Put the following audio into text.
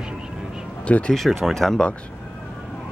The t-shirt's only 10 bucks.